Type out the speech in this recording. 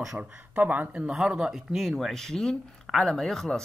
طبعا النهارده 22، على ما يخلص.